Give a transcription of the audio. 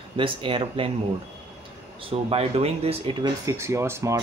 this airplane mode. So by doing this, it will fix your smart.